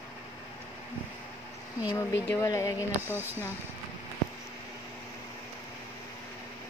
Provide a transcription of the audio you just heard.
Hindi mo video wala yung gina-post na.